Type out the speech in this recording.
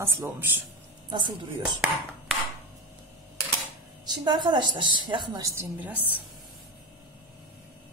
Nasıl olmuş? Nasıl duruyor? Şimdi arkadaşlar yakınlaştırayım biraz.